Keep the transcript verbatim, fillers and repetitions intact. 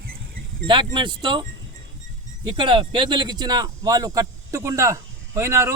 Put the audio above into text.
డాక్యుమెంట్స్తో ఇక్కడ పేదలకు ఇచ్చిన వాళ్ళు కట్టకుండా పోయినారు.